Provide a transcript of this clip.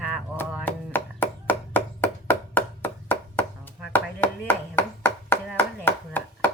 ข่าอ่อน เอาฟักไปเรื่อยๆ ให้มัน เวลามันแหลกพุ้นละ